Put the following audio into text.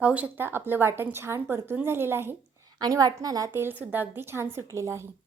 पाहू शकता आपलं वाटण छान परतून झालेलं आहे आणि वाटणाला तेलसुद्धा अगदी छान सुटलेलं आहे.